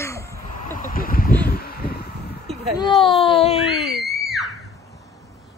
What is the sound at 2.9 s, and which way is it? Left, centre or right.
Speech, centre.